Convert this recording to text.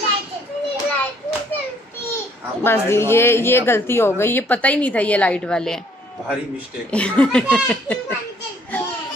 बस जी, ये गलती हो गई, ये पता ही नहीं था ये लाइट वाले हैं। भारी मिस्टेक।